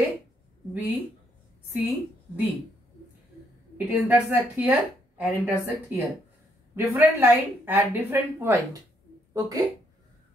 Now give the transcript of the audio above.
B, C, D. It intersect here and intersect here. Different line at different point. Okay.